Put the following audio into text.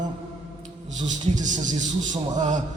Зустрітися з Ісусом, а